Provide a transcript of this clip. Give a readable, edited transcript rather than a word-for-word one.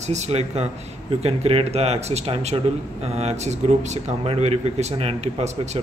Like you can create the access time schedule, access groups, combined verification, anti-passback.